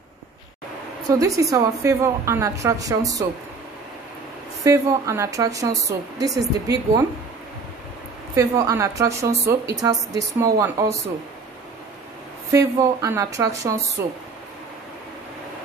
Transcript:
So this is our favor and attraction soap. Favor and attraction soap. This is the big one. Favor and attraction soap. It has the small one also. Favor and attraction soap.